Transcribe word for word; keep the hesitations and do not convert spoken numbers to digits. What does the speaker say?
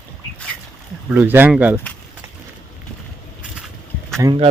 આપણું જંગલ જંગલ.